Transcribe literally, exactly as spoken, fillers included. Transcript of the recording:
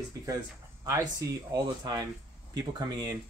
Is because I see all the time people coming in.